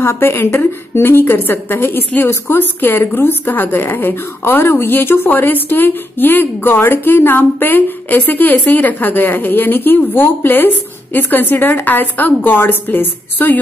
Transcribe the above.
वहां पे एंटर नहीं कर सकता है, इसलिए उसको स्केयर ग्रूव्स कहा गया है। और ये जो फॉरेस्ट है ये गॉड के नाम पे ऐसे के ऐसे ही रखा गया है, यानी कि वो place is considered as a God's place. So.